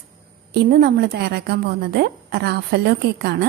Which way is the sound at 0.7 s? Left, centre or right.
Right.